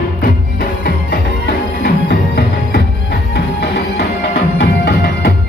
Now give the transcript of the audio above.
(no speech)